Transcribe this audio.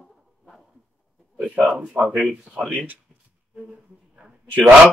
देखा, आंखें खाली। चिराग।